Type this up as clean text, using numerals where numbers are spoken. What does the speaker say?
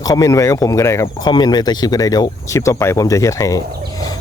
คอมเมนต์ไว้กับผมก็ได้ครับคอมเมนต์ไว้ใต้คลิปก็ได้เดี๋ยวคลิปต่อไปผมจะเฮ็ดให้